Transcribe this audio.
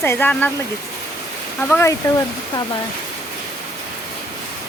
आहे, जाणार लगेच. हा बघा इथं वर आभाळ.